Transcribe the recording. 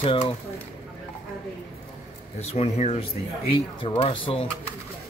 This one here is the 8 to Russell.